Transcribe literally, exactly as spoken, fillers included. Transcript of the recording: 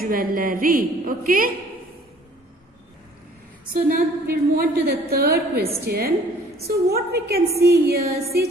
Jewellery. Okay. So now we'll move on to the third question. So what we can see here, see.